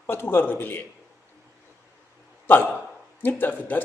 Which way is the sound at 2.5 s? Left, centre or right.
Left.